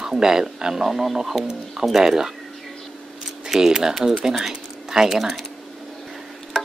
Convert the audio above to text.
Không đề, nó không đề được thì là hư cái này, thay cái này.